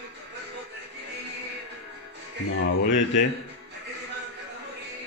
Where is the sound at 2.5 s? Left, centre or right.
Left.